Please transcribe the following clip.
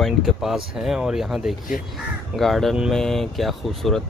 Point के पास हैं और यहाँ देखिए गार्डन में क्या खूबसूरत।